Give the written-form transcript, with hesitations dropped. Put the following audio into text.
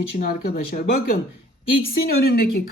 için arkadaşlar. Bakın, x'in önündeki